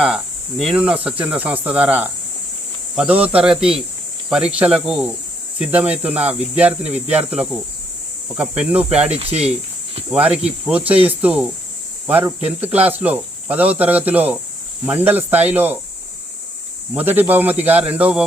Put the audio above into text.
నేనున్న స్వచ్ఛంద సంస్థ ద్వారా 10వ తరగతి పరీక్షలకు సిద్ధమవుతున్న విద్యార్థిని విద్యార్థులకు ఒక పెన్ను ప్యాడ్ ఇచ్చి వారికి ప్రోత్సహిస్తూ వారు 10th క్లాస్లో 10వ తరగతిలో మండల స్థాయిలో మొదటి బహుమతిగా, రెండవ.